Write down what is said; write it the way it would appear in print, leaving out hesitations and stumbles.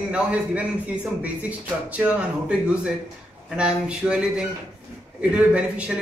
Now he has given me some basic structure on how to use it, and I am surely think it will be beneficial.